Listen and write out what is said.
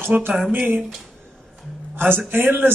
העמים, אז אין לזה.